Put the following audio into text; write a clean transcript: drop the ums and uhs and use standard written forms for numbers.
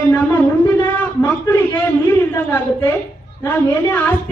ನಮ್ಮ ಮುಂದಿನ ಮಕ್ಕಳಿಗೆ ನೀರ್ ಇಲ್ದಂಗ ಆಗುತ್ತೆ. ನಾವ್ ಏನೇ ಆಸ್ತಿ.